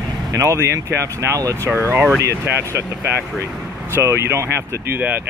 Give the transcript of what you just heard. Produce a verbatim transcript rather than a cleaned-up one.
And all the end caps and outlets are already attached at the factory, so you don't have to do that.